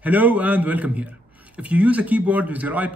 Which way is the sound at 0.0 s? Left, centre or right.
Centre.